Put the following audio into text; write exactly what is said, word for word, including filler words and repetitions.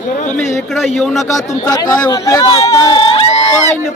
तुम्ही इकडे येऊ नका, तुमचा काय उपयोग होत नाही. पाय.